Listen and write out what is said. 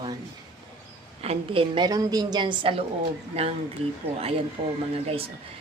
And then, meron din dyan sa loob ng gripo. Ayan po mga guys. Oh.